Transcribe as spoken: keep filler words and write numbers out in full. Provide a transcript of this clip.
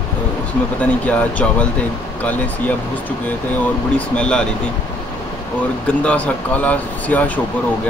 उसमें पता नहीं क्या चावल थे, काले सियाह भुस चुके थे और बड़ी स्मेल आ रही थी और गंदा सा काला स्याह शोपर हो गया।